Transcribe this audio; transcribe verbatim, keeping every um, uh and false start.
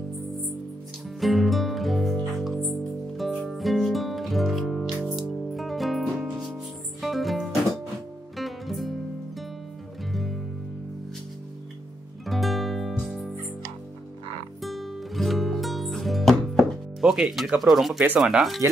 Okay, இதுக்கப்புறம் ரொம்ப பேச வேண்டாம்.